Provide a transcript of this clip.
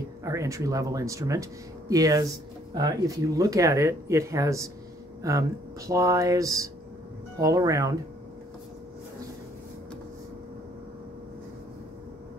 Our entry-level instrument is, if you look at it, it has plies all around.